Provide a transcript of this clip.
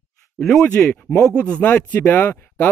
Люди могут знать тебя.